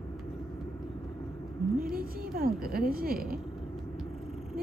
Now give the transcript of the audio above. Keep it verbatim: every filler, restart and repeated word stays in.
嬉しいバンク、嬉しい。